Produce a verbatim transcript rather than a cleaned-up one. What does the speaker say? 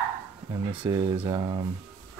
And this is um,